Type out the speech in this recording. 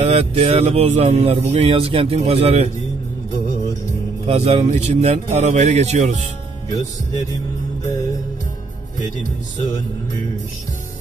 Evet değerli Bozdoğanlılar, bugün Yazıkent'in pazarı. Pazarın içinden arabayla geçiyoruz. Gözlerimde ferim sönmüş.